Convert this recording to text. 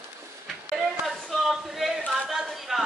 배를 갖추어 그를 맞아들이라.